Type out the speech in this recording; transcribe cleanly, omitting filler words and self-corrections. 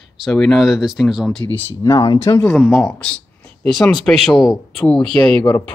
So we know that this thing is on TDC. Now, in terms of the marks, there's some special tool here you got to